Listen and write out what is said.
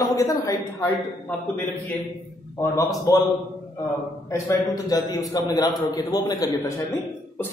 हो गया था ना, हाइट आपको दे रखी है और वापस बॉल h/2 तक जाती है, उसका आपने ग्राफ ड्रॉ किया, तो वो आपने कर लिया था शायद, नहीं? उसके।